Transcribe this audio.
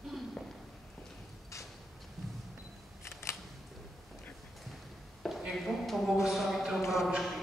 Niech Bóg pobłogosławi te obrączki.